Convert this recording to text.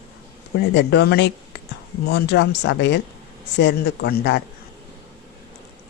புனித டொமினிக் மூன்றாம் சபையில் சேர்ந்து கொண்டார்.